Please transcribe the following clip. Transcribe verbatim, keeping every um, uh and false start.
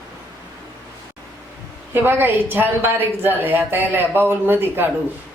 हे बघा, हे छान बारीक झालंय. आता याला बाउलमध्ये काढू.